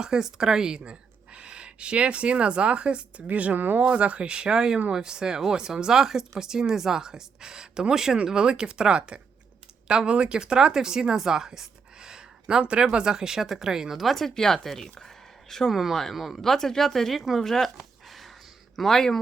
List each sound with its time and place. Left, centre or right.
0.0 s speech: centre; by 3.8 s right
3.8 s speech: right; by 14.0 s centre
14.0 s speech: centre
15.7 s speech: centre
16.4 s speech: centre
18.8 s speech: centre